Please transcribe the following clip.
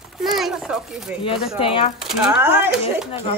Mãe. Olha só o que vem, E ainda tem a fita e esse negócio.